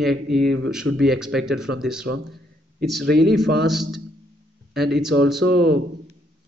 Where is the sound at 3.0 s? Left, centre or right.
Right.